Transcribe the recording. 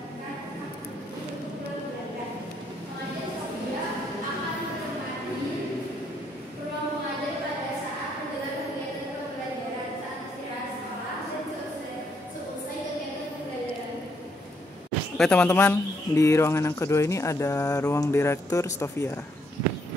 Oke teman-teman, di ruangan yang kedua ini ada ruang direktur Stovia.